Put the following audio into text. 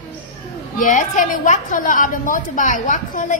Yes, tell me what color of the motorbike. What color?